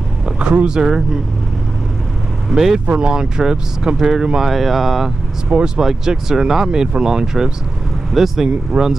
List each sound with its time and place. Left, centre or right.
0.4 s speech: centre
2.5 s speech: centre
5.5 s speech: centre